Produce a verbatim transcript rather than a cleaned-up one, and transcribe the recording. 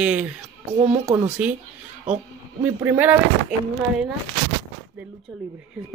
Cómo conocí o mi primera vez en una arena de lucha libre.